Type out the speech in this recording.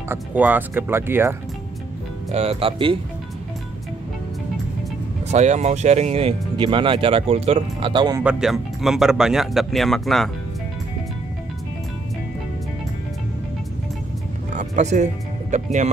aquascape lagi ya. Tapi saya mau sharing nih gimana cara kultur atau memperbanyak Daphnia magna. Apa sih Daphnia